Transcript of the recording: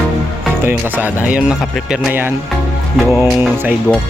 Ito yung kasada. Ayun, naka-prepare na yan yung sidewalk.